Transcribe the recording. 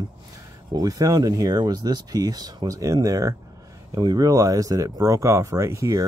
What we found in here was this piece was in there, and we realized that it broke off right here.